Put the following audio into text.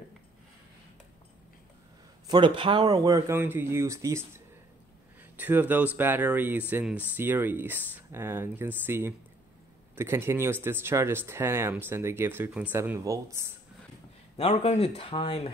For the power, we're going to use these two of those batteries in series, and you can see the continuous discharge is 10 amps and they give 3.7 volts. Now we're going to time